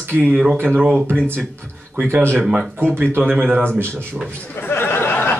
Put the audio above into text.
Rock and roll princip koji kaže: ma kupi to, nemoj da razmišljaš uopšte.